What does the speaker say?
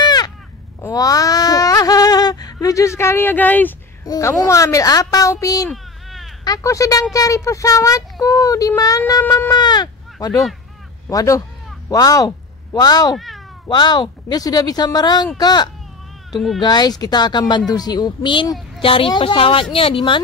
Wah, lucu sekali ya guys. Kamu mau ambil apa, Upin? Aku sedang cari pesawatku. Di mana, Mama? Waduh, waduh, wow, wow, wow. Dia sudah bisa merangkak. Tunggu guys, kita akan bantu si Upin cari pesawatnya. Di mana?